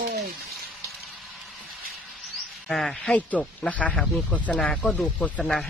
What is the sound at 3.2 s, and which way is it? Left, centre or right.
A woman's voice, left.